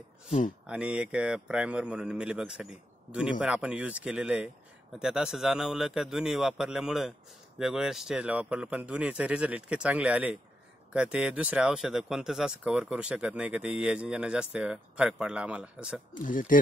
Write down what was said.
आणि एक प्रायमर म्हणून मिलीबगसाठी, दोन्ही पण आपण यूज केलेलं आहे. पण त्यात असं जाणवलं का दोन्ही वापरल्यामुळं वेगवेगळ्या स्टेजला वापरलं, पण दोन्हीचे रिझल्ट इतके चांगले आले का ते दुसऱ्या औषधं कोणतंच असं कव्हर करू शकत नाही का ते यांना जास्त फरक पडला आम्हाला असं. म्हणजे.